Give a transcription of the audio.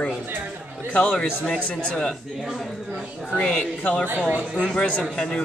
The colors mix into create colorful umbras and penumbras.